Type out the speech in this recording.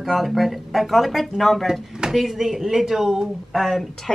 Garlic bread, naan bread. These are the Lidl.